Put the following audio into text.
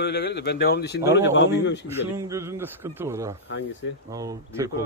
Öyle geliyor da ben devamlı işinde olunca bana büyümemiş gibi geliyor. Şunun gözünde sıkıntı var ha. Hangisi? O tek.